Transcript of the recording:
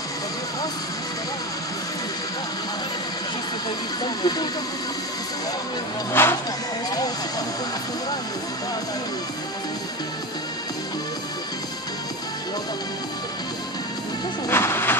Чисто. Там типа вот так вот.